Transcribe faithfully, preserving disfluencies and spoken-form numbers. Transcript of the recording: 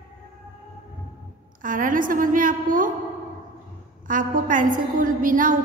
आ रहा है ना समझ में आपको? आपको पेंसिल को बिना।